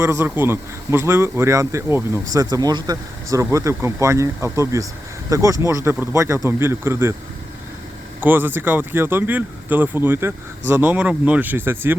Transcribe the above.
Розрахунок, можливі варіанти обміну. Все це можете зробити в компанії «Автобіз». Також можете придбати автомобіль в кредит. Кого зацікавив такий автомобіль, телефонуйте за номером 067.